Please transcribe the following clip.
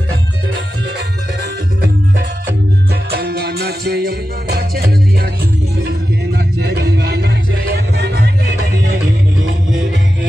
गंगा नाचे यमुना नाचे नदियां झूम झूम के नाचे, गंगा नाचे यमुना नाचे नदियां झूम झूम के नाचे।